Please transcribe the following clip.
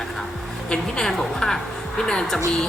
นะครับ เห็นพี่แนนบอกว่าพี่แนนจะมี